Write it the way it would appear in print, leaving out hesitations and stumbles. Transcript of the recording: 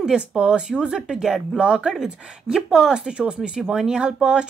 This pass used to get blocked with, یہِ پاس تہِ چھُ اوسمُت، یُس یہِ بانِہال پاس۔